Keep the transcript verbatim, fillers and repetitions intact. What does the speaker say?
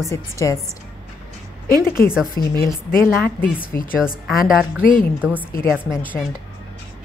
Its chest. In the case of females, they lack these features and are grey in those areas mentioned.